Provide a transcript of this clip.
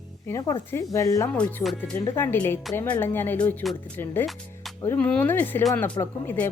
പിന്നെ കുറച്ച് വെള്ളം ഒഴിച്ചു കൊടുത്തിട്ടുണ്ട്. കണ്ടില്ലേ, ഇത്രയും വെള്ളം ഞാനതിൽ ഒഴിച്ചു കൊടുത്തിട്ടുണ്ട്. ഒരു 3 വിസിൽ വന്നപ്പോഴേക്കും ഇതേ.